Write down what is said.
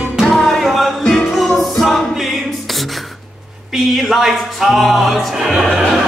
Gather little sunbeams, be light-hearted.